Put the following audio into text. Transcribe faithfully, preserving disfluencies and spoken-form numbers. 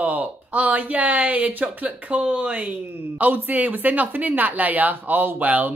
Oh, yay, a chocolate coin. Oh dear, was there nothing in that layer? Oh well,